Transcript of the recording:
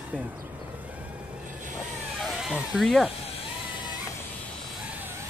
Thing. On 3S.